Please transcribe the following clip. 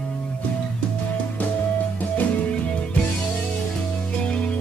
(no speech)